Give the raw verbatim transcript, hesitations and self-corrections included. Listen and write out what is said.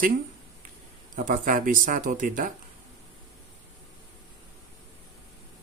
Apakah bisa atau tidak.